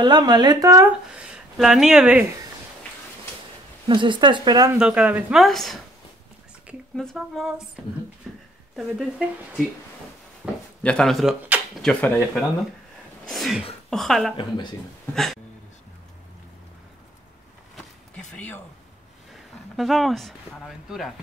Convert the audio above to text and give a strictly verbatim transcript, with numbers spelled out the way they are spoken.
La maleta, la nieve nos está esperando cada vez más. Así que nos vamos. Uh-huh. ¿Te apetece? Sí. Ya está nuestro chofer ahí esperando. Sí, ojalá. Es un vecino. ¡Qué frío! Nos vamos. A la aventura.